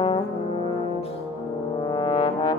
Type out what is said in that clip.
(no speech)